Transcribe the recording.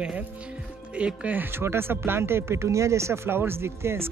है। एक छोटा सा प्लांट है, पेटूनिया जैसा फ्लावर्स दिखते हैं।